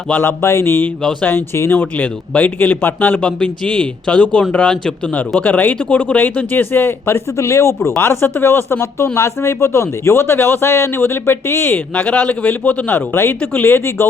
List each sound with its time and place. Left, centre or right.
0.2 s a man's voice: left
3.2 s speech: centre
5.4 s a man's voice: left